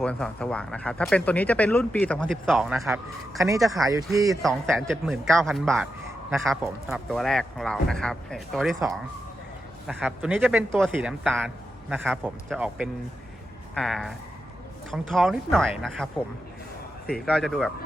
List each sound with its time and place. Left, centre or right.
0.0 s speech: centre
3.8 s speech: centre
4.4 s speech: centre